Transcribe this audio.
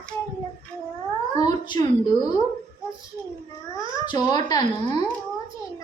కూర్చుండు చోటను.